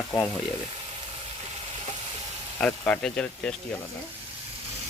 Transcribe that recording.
কম হয়ে যাবে। আর কাঠের জালের টেস্টই আলাদা।